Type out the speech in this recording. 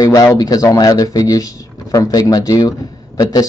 Well because all my other figures from Figma do, but this